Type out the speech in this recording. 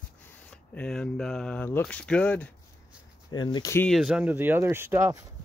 And looks good. And the key is under the other stuff.